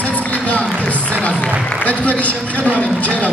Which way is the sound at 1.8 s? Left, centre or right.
Left.